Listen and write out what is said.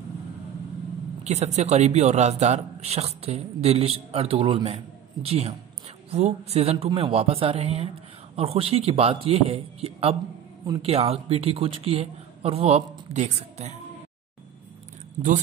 के सबसे करीबी और राजदार शख्स थे दिलिश अर्तुगरुल में। जी हाँ, वो सीज़न 2 में वापस आ रहे हैं और ख़ुशी की बात यह है कि अब उनकी आँख भी ठीक हो चुकी है और वो अब देख सकते हैं। दूसरी।